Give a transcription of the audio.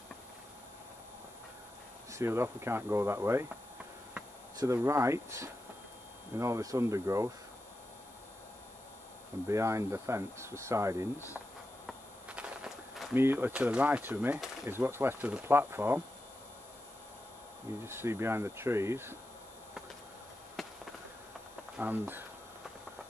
Sealed off, we can't go that way. To the right, in all this undergrowth and behind the fence for sidings, immediately to the right of me is what's left of the platform. You just see behind the trees, and